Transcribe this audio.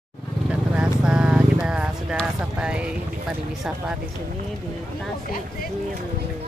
Tidak terasa kita sudah sampai di pariwisata di sini di Tasik Biru.